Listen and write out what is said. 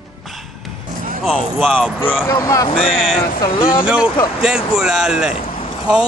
Oh, wow, bro. Man, you know, that's what I like. Home.